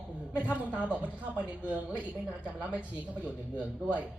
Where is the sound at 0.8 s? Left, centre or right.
Centre.